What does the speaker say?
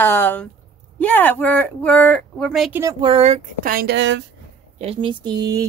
Yeah, we're making it work, kind of. There's Misty.